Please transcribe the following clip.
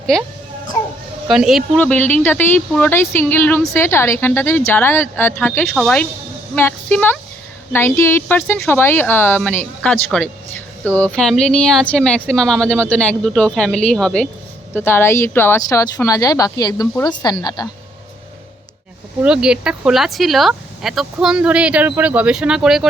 কারণ এই পুরো বিল্ডিংটাতেই পুরোটাই single room set, আর এখানটাতে যারা থাকে সবাই ম্যাক্সিমাম 98% সবাই মানে কাজ করে। তো ফ্যামিলি নিয়ে আছে ম্যাক্সিমাম, আমাদের মতন এক দুটো ফ্যামিলি হবে, তো তারাই একটু আওয়াজ টাওয়াজ শোনা যায়, বাকি একদম পুরো সান্নাটা। দেখো পুরো গেটটা খোলা ছিল এতক্ষণ ধরে, এটার উপরে গবেষণা করে করে।